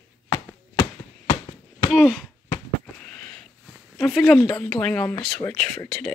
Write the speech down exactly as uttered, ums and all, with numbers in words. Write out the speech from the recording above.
Ugh. I think I'm done playing on my Switch for today.